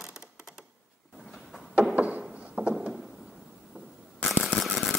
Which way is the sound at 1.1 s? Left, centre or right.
Centre.